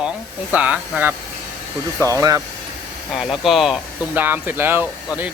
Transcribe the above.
องศานะครับ 0.2 นะครับ แล้วก็ตุ่มดามเสร็จแล้วตอนนี้